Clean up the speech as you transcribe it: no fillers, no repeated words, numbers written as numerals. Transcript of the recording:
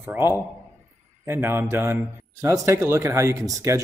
For all. And now I'm done. So now let's take a look at how you can schedule.